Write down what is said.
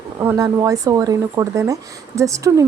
ನಾನು voice over ಏನು ಕೊಡ್ದೇನೆ just.